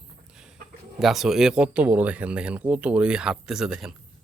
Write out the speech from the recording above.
গাছও এ কত বড় দেখেন, দেখেন কত বড়, এই হাঁটতেছে দেখেন।